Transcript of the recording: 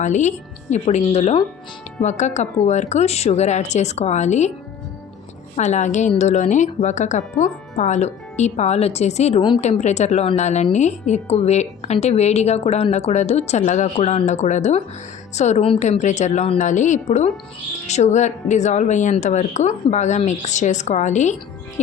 ఇప్పుడు ఇందులో 1 కప్పు వరకు షుగర్ యాడ్ చేసుకోవాలి. అలాగే ఇందులోనే 1 కప్పు పాలు. ఈ పాలు వచ్చేసి రూమ్ టెంపరేచర్లో ఉండాలండి. ఎక్కువ అంటే వేడిగా కూడా ఉండకూడదు, చల్లగా కూడా ఉండకూడదు. సో రూమ్ టెంపరేచర్లో ఉండాలి. ఇప్పుడు షుగర్ డిజాల్వ్ అయ్యేంత వరకు బాగా మిక్స్ చేసుకోవాలి.